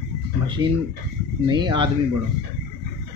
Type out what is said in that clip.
Machine नहीं, आदमी बनो।